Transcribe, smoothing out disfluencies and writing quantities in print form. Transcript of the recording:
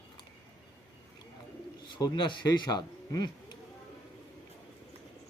সজনার সেই স্বাদ।